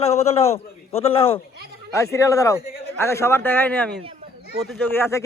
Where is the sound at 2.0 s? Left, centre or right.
Centre.